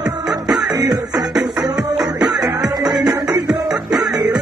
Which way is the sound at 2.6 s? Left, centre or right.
Right.